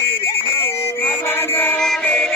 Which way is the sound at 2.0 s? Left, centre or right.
Centre.